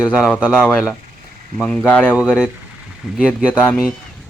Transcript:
झाला होता लावायला. मग गाड्या वगैरे घेत घेत आम्ही.